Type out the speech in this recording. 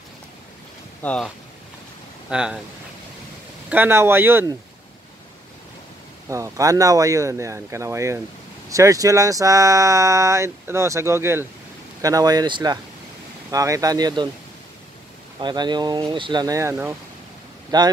Oh. Ayan. Canawayon. Oh, Canawayon, ayan, Canawayon. Search nyo lang sa Google, Canawayon Isla. Makikita niyo doon. Makita niyo yung isla na yan, no? Dami.